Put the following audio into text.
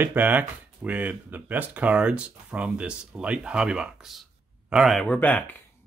Right back with the best cards from this light hobby box. All right, we're back.